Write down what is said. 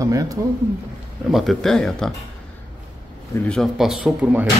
É uma teteia, tá? Ele já passou por uma